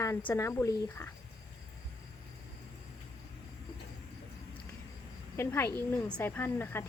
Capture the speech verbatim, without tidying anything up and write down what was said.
าญจนบุรีค่ะ เป็นไผ่อีกหนึ่งสายพันธุ์นะคะ